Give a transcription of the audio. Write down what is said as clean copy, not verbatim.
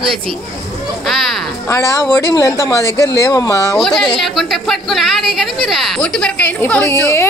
వేసి. ఆడ ఒడిములు ఎంత మా దగ్గర లేవమ్మా. లేకుంటే పట్టుకుని ఆడే కదా మీరు ఒట్టి మిరకాయ. ఇప్పుడు ఏ.